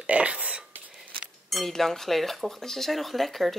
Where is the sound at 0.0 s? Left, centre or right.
Right.